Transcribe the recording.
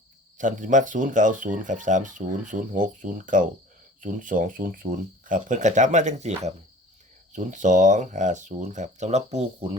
ท่านสิมัก0ก็เอา0ครับ30 06 09 02 00ครับเพิ่นกระจับมาจังซี่ครับ02 50ครับสำหรับปูขุน